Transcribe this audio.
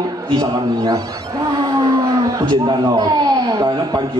26年啊，不简单哦。对。当然，板球。